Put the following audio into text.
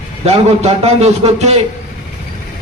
దానికి ఒక చట్టం తీసుకొచ్చి.